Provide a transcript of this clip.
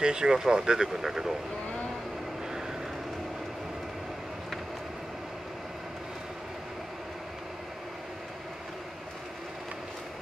品種がさ出てくるんだけど。